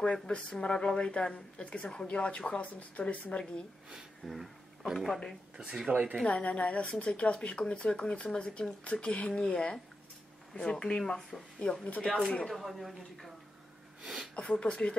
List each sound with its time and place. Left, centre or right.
0.0 s speech: centre
4.3 s speech: centre
5.6 s speech: centre
5.9 s speech: right
6.2 s speech: left
12.4 s speech: centre
14.6 s speech: centre